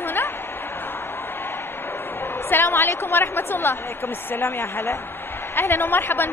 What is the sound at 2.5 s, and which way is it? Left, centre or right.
A woman's voice, left.